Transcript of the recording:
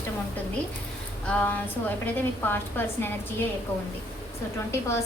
ఉంటుంది. సో ఎప్పుడైతే మీకు పాస్ట్ పర్సన్ ఎనర్జీయే ఎక్కువ ఉంది. సో 20%